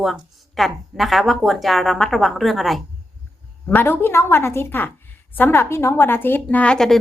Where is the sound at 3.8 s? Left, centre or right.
Left.